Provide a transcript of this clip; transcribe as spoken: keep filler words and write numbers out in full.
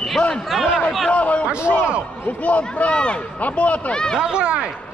Вань, правой, правой, уклон! Пошел! Уклон правой! Работай! Давай!